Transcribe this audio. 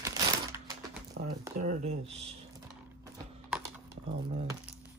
Alright, there it is. Oh man.